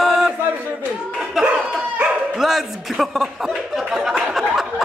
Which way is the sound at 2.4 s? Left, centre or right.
Centre.